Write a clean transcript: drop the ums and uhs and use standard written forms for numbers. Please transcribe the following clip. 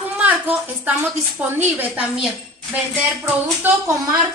Marco estamos disponibles también. Vender productos con marca.